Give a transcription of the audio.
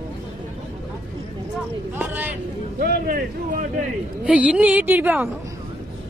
இன்னும் ஈட்டி இருப்பான்.